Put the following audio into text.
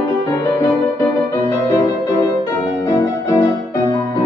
(no speech)